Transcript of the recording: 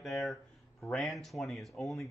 There. Grand 20 is only